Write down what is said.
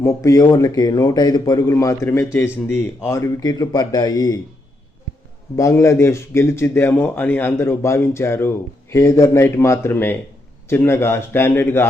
30 ఓవర్లకి 105 పరుగులు మాత్రమే చేసింది. 6 వికెట్లు పడ్డాయి. బంగ్లాదేశ్ గెలిచిద్దేమో అని అందరూ భావించారు. హీథర్ నైట్ మాత్రమే చిన్నగా స్టాండర్డ్గా.